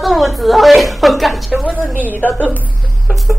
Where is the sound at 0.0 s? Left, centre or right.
Centre.